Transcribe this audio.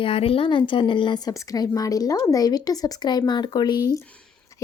ಯಾರೆಲ್ಲ ನನ್ನ ಚಾನೆಲ್ನ ಸಬ್ಸ್ಕ್ರೈಬ್ ಮಾಡಿಲ್ಲ, ದಯವಿಟ್ಟು ಸಬ್ಸ್ಕ್ರೈಬ್ ಮಾಡ್ಕೊಳ್ಳಿ.